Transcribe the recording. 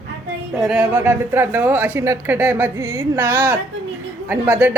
तर बघा मित्रांनो, अशी नटखट आहे माझी नात आणि माझं.